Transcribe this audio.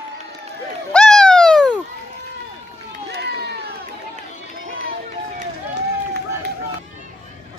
Woo!